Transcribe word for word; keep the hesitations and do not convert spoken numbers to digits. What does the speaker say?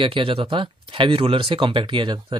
क्या किया जाता था, हैवी रोलर से कॉम्पैक्ट किया जाता था।